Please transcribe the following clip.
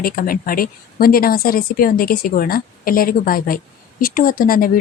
Comment ಮಾಡಿ. ಮುಂದಿನ ಹೊಸ ರೆಸಿಪಿಯೊಂದಿಗೆ ಸಿಗೋಣ. ಎಲ್ಲರಿಗೂ ಬಾಯ್ ಬಾಯ್. ಇಷ್ಟು ಹೊತ್ತು ನನ್ನ.